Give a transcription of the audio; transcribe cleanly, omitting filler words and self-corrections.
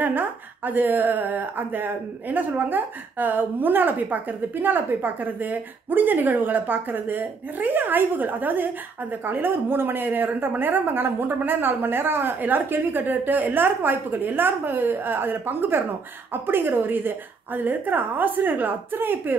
என்னன்னா அது அந்த என்ன சொல்லுவாங்க, முன்னால் போய் பார்க்கறது, பின்னால் போய் பார்க்கறது, முடிஞ்ச நிகழ்வுகளை பார்க்கறது, நிறைய ஆய்வுகள். அதாவது அந்த காலையில் ஒரு 3 மணி நேரம், 2.5 மணி நேரம், ஆனால் 3.5 மணி நேரம், 4 மணி நேரம் எல்லாரும் கேள்வி கேட்டுட்டு எல்லாருக்கும் வாய்ப்புகள், எல்லாரும் அதில் பங்கு பெறணும் அப்படிங்கிற ஒரு இது. அதில் இருக்கிற ஆசிரியர்கள் அத்தனை பேர்.